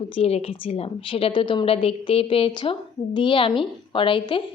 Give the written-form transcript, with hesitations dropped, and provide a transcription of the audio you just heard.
কুচিয়ে রেখেছিলাম, সেটা তো তোমরা দেখতেই পেয়েছো। দিয়ে আমি কড়াইতে।